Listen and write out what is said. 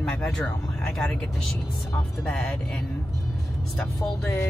My bedroom. I got to get the sheets off the bed and stuff folded.